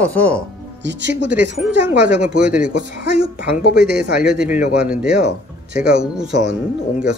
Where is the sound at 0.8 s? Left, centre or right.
Right.